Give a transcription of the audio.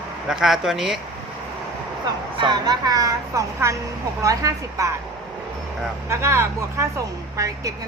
ราคาตัวนี้ สอง ราคา 2,650 บาท ครับ แล้วก็บวกค่าส่งไปเก็บเงิน